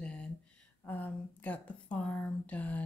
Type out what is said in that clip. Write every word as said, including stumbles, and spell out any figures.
In. Um, got the farm done.